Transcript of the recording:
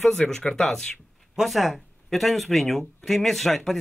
Fazer os cartazes. Ouça, eu tenho um sobrinho que tem imenso jeito para